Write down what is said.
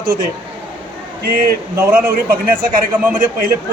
होते की नवरा नवरी बघण्याच्या कार्यक्रमामध्ये पहिले.